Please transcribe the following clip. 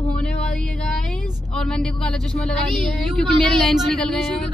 होने वाली है गाइस। और मैंने देखो काला चश्मा लगा लिया है क्योंकि मेरे लेंस निकल गए हैं।